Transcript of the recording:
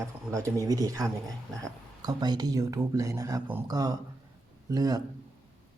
ผมเราจะมีวิธีข้ามยังไงนะครับ เข้าไปที่ YouTube เลยนะครับ ผมก็ เลือก